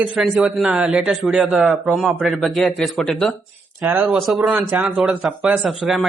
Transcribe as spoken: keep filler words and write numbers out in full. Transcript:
Friends, ಇವತ್ತಿನ latest ವಿಡಿಯೋದ promo update ಬಗ್ಗೆ ತಿಳಿಸ್ಕೊಟ್ಟಿದ್ದು. ಯಾರಾದ್ರೂ ಹೊಸಬ್ರು ನನ್ನ ಚಾನಲ್ ನೋಡೋದು ತಪ್ಪದೆ ಸಬ್ಸ್ಕ್ರೈಬ್.